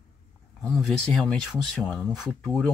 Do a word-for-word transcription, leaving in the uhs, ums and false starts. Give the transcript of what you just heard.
Vamos ver se realmente funciona. No futuro eu